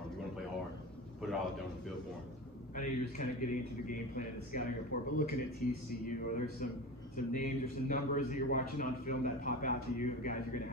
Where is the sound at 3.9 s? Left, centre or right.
Left.